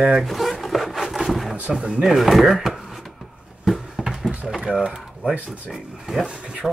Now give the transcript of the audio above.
And something new here. Looks like licensing. Yep, control.